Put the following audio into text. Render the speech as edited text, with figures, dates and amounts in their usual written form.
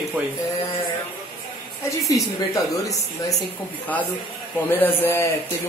Tempo aí. É difícil, Libertadores, né? É sempre complicado. Palmeiras teve